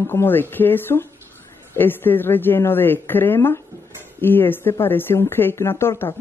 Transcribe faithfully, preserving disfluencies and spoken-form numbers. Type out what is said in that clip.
Como de queso. Este es relleno de crema y este parece un cake, una torta.